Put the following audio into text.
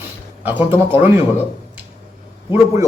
এখন তোমার করণীয় হলো পুরোপুরি।